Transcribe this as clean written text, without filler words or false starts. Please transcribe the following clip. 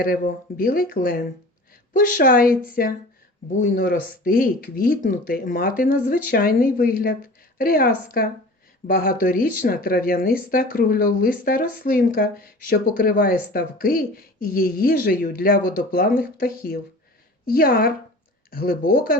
Дерево, білий клен. Пишається, буйно рости, квітнути, мати надзвичайний вигляд. Ряска – багаторічна трав'яниста круглолиста рослинка, що покриває ставки і є їжею для водоплавних птахів. Яр – глибока.